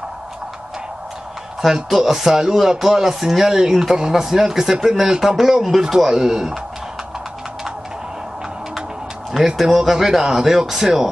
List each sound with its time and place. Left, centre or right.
1.6 s speech: centre
9.6 s speech: centre